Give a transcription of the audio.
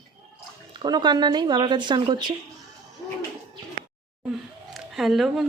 কোনো কান্না নেই, বাবার কাছে স্নান করছে। হ্যালো।